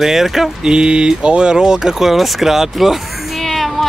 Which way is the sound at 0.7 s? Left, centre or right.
Right.